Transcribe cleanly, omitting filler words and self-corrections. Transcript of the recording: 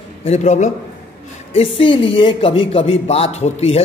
Any problem? इसीलिए कभी कभी बात होती है।